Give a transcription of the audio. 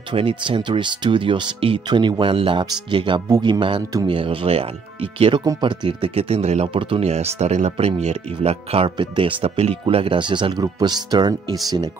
20th Century Studios y 21 Labs llega Boogeyman, Tu Miedo es Real, y quiero compartirte que tendré la oportunidad de estar en la premiere y Black Carpet de esta película gracias al grupo Stern y Cine.